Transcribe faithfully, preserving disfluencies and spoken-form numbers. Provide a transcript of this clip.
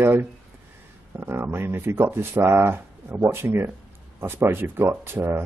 I mean, if you've got this far watching it, I suppose you've got uh,